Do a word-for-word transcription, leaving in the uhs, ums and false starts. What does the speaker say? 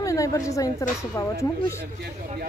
Mnie najbardziej zainteresowało? Czy mógłbyś